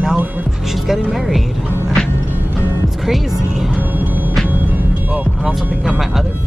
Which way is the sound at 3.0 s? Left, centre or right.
Centre.